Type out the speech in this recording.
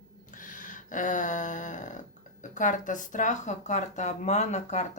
Карта страха, карта обмана, карта.